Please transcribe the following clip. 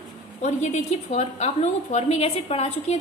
और ये देखिए आप लोगों को फॉर्मिक एसिड पढ़ा चुकी हैं।